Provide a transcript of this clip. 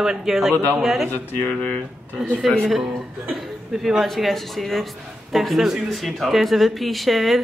When you're like looking at it. There's a theater, there's fresco. If you want you guys to see this, Oh, can you see the CN Tower? There's a Venetian.